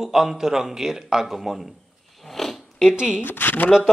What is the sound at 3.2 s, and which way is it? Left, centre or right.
Speech, left.